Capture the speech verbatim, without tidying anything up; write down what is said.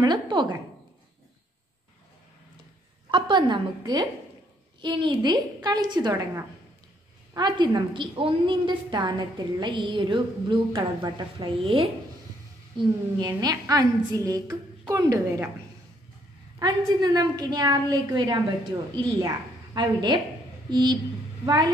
നമ്മൾ പോകാൻ. അപ്പം നമുക്ക് ഇനി ഇത് കളിച്ചു തുടങ്ങാം. ആദ്യം നമുക്ക് ഒന്നിന്റെ സ്ഥാനത്തുള്ള ഈ ഒരു ബ്ലൂ കളർ ബട്ടർഫ്ലൈയെ ഇങ്ങനെ അഞ്ചിലേക്ക് കൊണ്ടുവരാം. അഞ്ചിൽ നിന്ന് നമുക്കിനി ആറിലേക്ക് വരാൻ പറ്റുമോ? ഇല്ല. അവിടെ ഈ വല